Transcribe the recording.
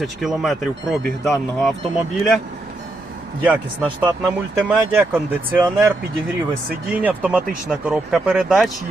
Кілометрів пробіг даного автомобіля. Якісна штатна мультимедіа, кондиціонер, підігріви сидінь, автоматична коробка передач.